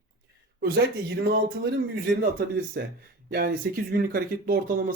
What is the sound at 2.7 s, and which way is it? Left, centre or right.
Speech, right.